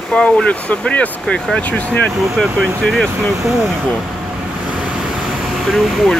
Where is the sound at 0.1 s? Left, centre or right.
Centre.